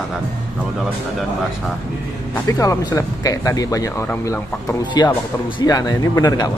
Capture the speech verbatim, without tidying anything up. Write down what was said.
Kan kalau dalam keadaan basah. Tapi kalau misalnya kayak tadi banyak orang bilang faktor usia, faktor usia, nah ini benar nggak, Bang?